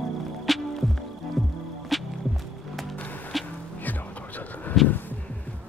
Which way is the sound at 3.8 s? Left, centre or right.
Left.